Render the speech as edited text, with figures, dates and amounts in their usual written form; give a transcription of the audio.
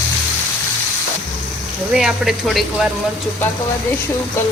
હવે આપણે થોડીક વાર મરચું પાકવા દઈશું.